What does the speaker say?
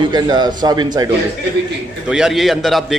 You can serve inside only. तो यार ये अंदर आप देख।